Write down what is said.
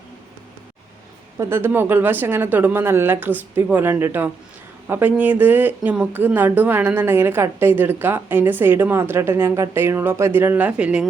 അപ്പോൾ അത് മുകൾ വശം ഇങ്ങനെ തൊടുമ്പോൾ നല്ല ക്രിസ്പി പോലെ ഉണ്ട് കേട്ടോ. അപ്പം ഇനി ഇത് നമുക്ക് നടു വേണമെന്നുണ്ടെങ്കിൽ കട്ട് ചെയ്തെടുക്കാം. അതിന്റെ സൈഡ് മാത്രമായിട്ട് ഞാൻ കട്ട് ചെയ്യണുള്ളൂ. അപ്പോൾ ഇതിലുള്ള ഫില്ലിങ്.